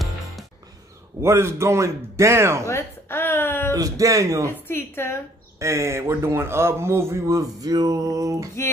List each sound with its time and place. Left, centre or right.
1.2 s speech: right
2.7 s a sound: left
3.7 s a man's voice: right
4.6 s a woman's voice: left
5.6 s speech: right